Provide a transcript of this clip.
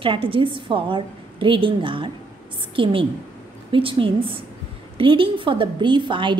Strategies for reading are skimming, which means reading for the brief idea.